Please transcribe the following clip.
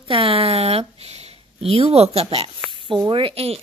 Up. You woke up at 4 a.m.